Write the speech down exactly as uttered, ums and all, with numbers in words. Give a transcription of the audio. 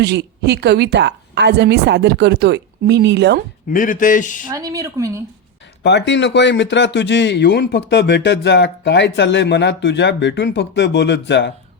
तुझी ही कविता आज आम्ही सादर करतोय. मी नीलम. मी रितेश. आणि मी रुक्मिणी. पाटी नकोय मित्रा तुझी, येऊन फक्त भेटत जा. काय चाललंय मनात तुझ्या, भेटून फक्त बोलत जा.